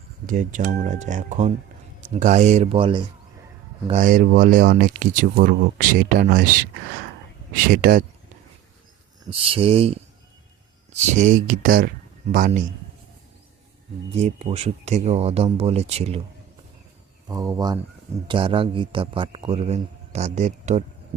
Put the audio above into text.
যে যমরাজা এখন গায়ের বলে অনেক কিছু করব, সেটা নয়, সেটা সেই গীতার বাণী যে পশুর থেকে অধম বলেছিল ভগবান। যারা গীতা পাঠ করবেন তাদের তো।